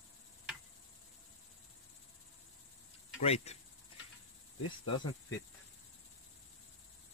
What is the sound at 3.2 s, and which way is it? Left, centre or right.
Speech, centre.